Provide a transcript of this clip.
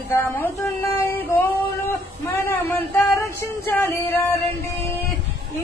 అంతమవుతున్నాయి గోవులు, మనమంతా రక్షించాలి రండి.